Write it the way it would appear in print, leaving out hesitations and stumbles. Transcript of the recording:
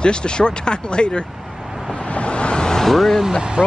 Just a short time later, we're in the